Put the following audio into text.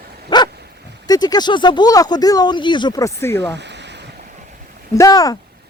Ти тільки що забула, ходила, он їжу просила. Да.